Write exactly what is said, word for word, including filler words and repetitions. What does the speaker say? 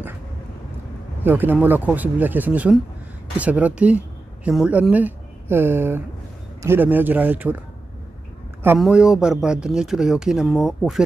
Yookiin ammoo lakkoofsi bilbila keessanii sun isa biratti hin mul'anne, hidhamee jira jechuudha. Ammoo yoo barbaaddan jechuudha, yookiin ammoo.